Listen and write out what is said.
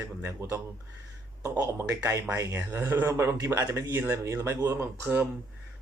แบบเนี้ยกูต้องออกมาไกลๆไมค์ไงแล้วบางทีมันอาจจะไม่ได้ยินอะไรแบบนี้หรือไม่กูต้องเพิ่ม